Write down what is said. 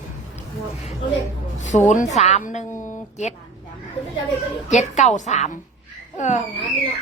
0317793 เออ